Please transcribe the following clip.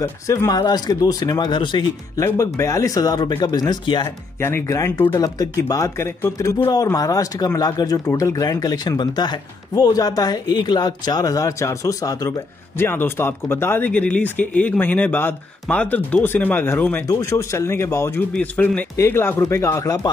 सिर्फ महाराष्ट्र के 2 सिनेमाघरों से ही लगभग 42,000 रुपए का बिजनेस किया है। यानी ग्रैंड टोटल अब तक की बात करें तो त्रिपुरा और महाराष्ट्र का मिलाकर जो total grand collection बनता है वो हो जाता है 1,04,407 रुपए। जी हाँ दोस्तों, आपको बता दें कि रिलीज के एक महीने बाद मात्र 2 सिनेमा घरों में 2 शोज चलने के बावजूद भी इस फिल्म ने 1 लाख रुपए का आंकड़ा पार।